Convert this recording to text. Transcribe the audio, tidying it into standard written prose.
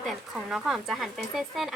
แต่ของน้องข้าวหอมจะหั่นเป็นเส้นๆ